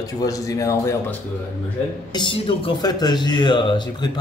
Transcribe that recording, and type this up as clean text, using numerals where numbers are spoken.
Tu vois, je les ai mis à l'envers parce qu'elles me gênent. Ici, donc en fait, j'ai préparé.